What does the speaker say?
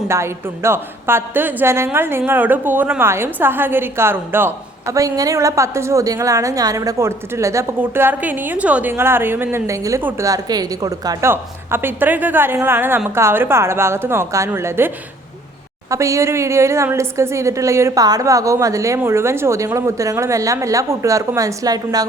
ഉണ്ടായിട്ടുണ്ടോ? 10. ജനങ്ങൾ നിങ്ങളോട് പൂർണ്ണമായും സഹകരിക്കാറുണ്ടോ? അപ്പോൾ ഇങ്ങനെയുള്ള 10 ചോദ്യങ്ങളാണ് ഞാനിവിടെ കൊടുത്തിട്ടുള്ളത്. അപ്പോൾ കൂട്ടുകാർക്ക് ഇനിയും ചോദ്യങ്ങൾ അറിയുമെന്നുണ്ടെങ്കിൽ കൂട്ടുകാർക്ക് എഴുതി കൊടുക്കാം കേട്ടോ. അപ്പോൾ ഇത്രയൊക്കെ കാര്യങ്ങളാണ് നമുക്ക് ആ ഒരു പാഠഭാഗത്ത് നോക്കാനുള്ളത്. അപ്പോൾ ഈ ഒരു വീഡിയോയിൽ നമ്മൾ ഡിസ്കസ് ചെയ്തിട്ടുള്ള ഈ ഒരു പാഠഭാഗവും അതിലെ മുഴുവൻ ചോദ്യങ്ങളും ഉത്തരങ്ങളും എല്ലാം എല്ലാ കൂട്ടുകാർക്കും മനസ്സിലായിട്ടുണ്ടാകും.